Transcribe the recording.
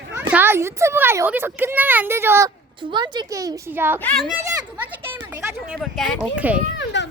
자, 유튜브가 여기서 끝나면 안 되죠. 두 번째 게임 시작. 야, 아니야. 두 번째 게임은 내가 정해볼게. 오케이.